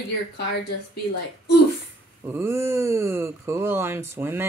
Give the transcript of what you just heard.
Your car just be like, oof. Ooh, cool, I'm swimming.